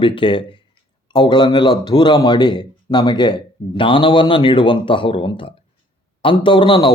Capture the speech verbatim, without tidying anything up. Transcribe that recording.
ನಂಬಿಕೆ ಅವುಗಳನ್ನೆಲ್ಲ ದೂರ ಮಾಡಿ ನಮಗೆ ಜ್ಞಾನವನ್ನು ನೀಡುವಂತಹವರು ಅಂತ. ಅಂಥವ್ರನ್ನ ನಾವು.